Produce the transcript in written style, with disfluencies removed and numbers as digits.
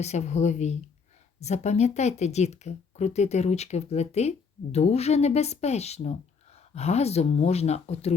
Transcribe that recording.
В голові. Запам'ятайте, дітки, крутити ручки в плити дуже небезпечно. Газом можна отруїти.